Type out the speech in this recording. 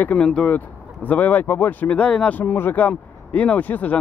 Рекомендуют завоевать побольше медалей нашим мужикам и научиться.